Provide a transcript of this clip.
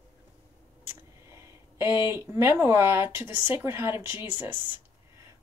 A Memoir to the Sacred Heart of Jesus.